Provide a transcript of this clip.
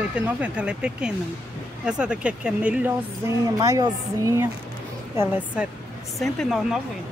8,90, ela é pequena. Essa daqui que é melhorzinha, maiorzinha, ela é R$ 109,90.